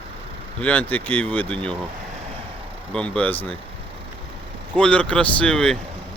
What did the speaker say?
Гляньте, який вид у нього бомбезний. Колір красивий.